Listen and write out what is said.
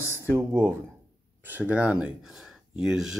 Z tyłu głowy, przegranej. Jeżeli